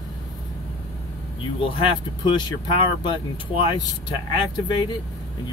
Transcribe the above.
You will have to push your power button twice to activate it, and